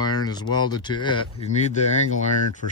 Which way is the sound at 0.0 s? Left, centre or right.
Centre.